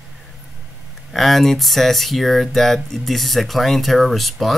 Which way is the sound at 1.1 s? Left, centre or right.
Centre.